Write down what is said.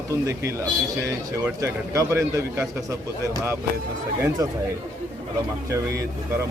देखील अतिशय शेवटच्या घटकापर्यंत विकास कसा पोचेल हा प्रयत्न सगळ्यांचाच आहे. आता मागच्या वेळी तुकाराम.